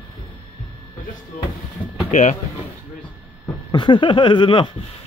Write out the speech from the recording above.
I just thought. Yeah. There's enough.